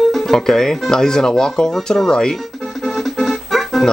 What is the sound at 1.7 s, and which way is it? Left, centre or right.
Speech, centre.